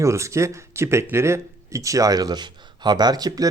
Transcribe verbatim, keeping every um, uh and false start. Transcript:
Diyoruz ki kip ekleri ikiye ayrılır. Haber kipleri.